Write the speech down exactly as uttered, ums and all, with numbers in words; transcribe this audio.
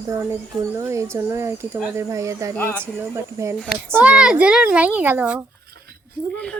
অনেকগুলো, এই জন্যই আর কি তোমাদের ভাইয়া দাঁড়িয়েছিল, বাট ভ্যান পাচ্ছিল না। জেলন ভেঙে গেল।